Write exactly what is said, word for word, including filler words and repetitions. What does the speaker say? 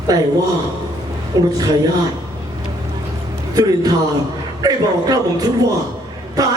แต่ว่า องค์รัชทายาท สุรินทาได้บอกกล้าหม่อมฉันว่า